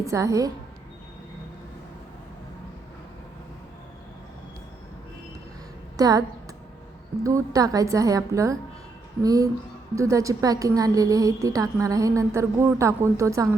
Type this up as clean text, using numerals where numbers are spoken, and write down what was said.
आहे. त्यात दूध टाकायचं आहे आपलं. मी दुधाची पॅकिंग आणलेली आहे ती टाकणार आहे. नंतर गूळ टाकून तो चांगला.